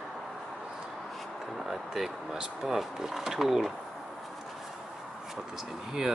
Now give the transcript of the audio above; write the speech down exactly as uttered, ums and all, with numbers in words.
Then I take my spark plug tool, what is in here.